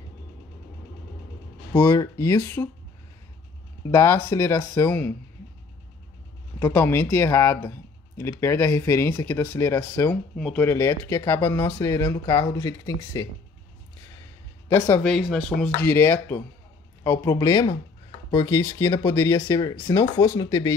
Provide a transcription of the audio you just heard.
Por isso, dá aceleração totalmente errada. Ele perde a referência aqui da aceleração, o motor elétrico, e acaba não acelerando o carro do jeito que tem que ser. Dessa vez nós fomos direto ao problema, porque isso aqui ainda poderia ser, se não fosse no TBI,